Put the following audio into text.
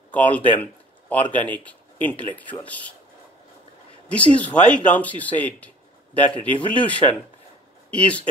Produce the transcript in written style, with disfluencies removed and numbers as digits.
Call them organic intellectuals. This is why Gramsci said that revolution is